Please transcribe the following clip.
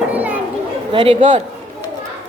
Very good.